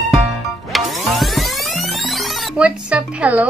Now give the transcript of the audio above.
What's up? Hello!